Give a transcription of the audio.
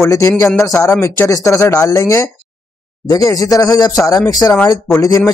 Polythene के अंदर सारा मिक्सचर इस तरह से डाल लेंगे। देखिए इसी तरह से जब सारा मिक्सचर हमारी पॉलीथीन में